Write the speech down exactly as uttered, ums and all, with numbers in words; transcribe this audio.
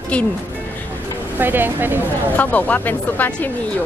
กิน ไฟแดงไฟแดงเขาบอกว่าเป็นซุปเปอร์ที่มีอยู่